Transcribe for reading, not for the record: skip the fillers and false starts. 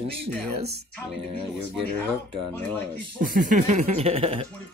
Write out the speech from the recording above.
Yes. Yeah, you'll get her hooked on those.